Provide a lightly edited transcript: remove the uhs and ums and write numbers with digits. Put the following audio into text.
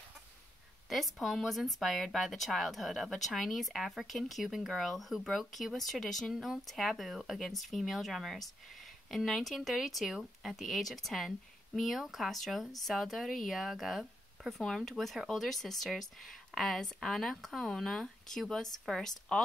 This poem was inspired by the childhood of a Chinese African Cuban girl who broke Cuba's traditional taboo against female drummers. In 1932, at the age of 10, Mio Castro Saldarriaga performed with her older sisters as Anacaona, Cuba's first